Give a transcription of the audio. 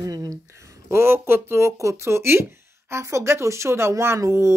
Oh, koto, koto. I forget to show that one. Oh.